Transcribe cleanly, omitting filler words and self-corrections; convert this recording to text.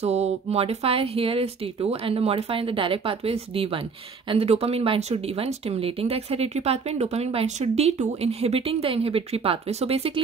So modifier here is D2 and the modifier in the direct pathway is D1, and the dopamine binds to D1, stimulating the excitatory pathway, and dopamine binds to D2, inhibiting the inhibitory pathway. So basically